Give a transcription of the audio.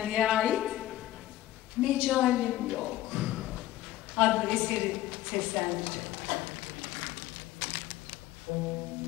Ait Mecalim Yok adlı eseri seslendireceğim.